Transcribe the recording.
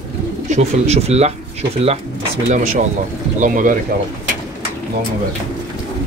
شوف اللحم، شوف اللحم، بسم الله ما شاء الله، اللهم بارك يا رب، اللهم بارك.